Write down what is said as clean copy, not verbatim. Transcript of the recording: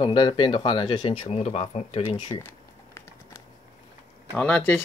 我们在这边的话呢，就先全部都把它丢进去。好，那接下。